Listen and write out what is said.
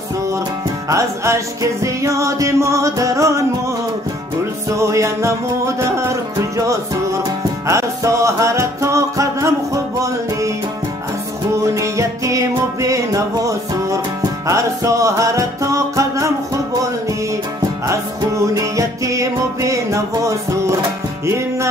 سرخ. از اشک زیاد مادران مو گل سوی نمود هر کجا سرخ. هر ساحره تا قدم خو بلنی از خون یتیم و بینوا سرخ. هر ساحره تا قدم خو بلنی از خون یتیم و بینوا سرخ. این.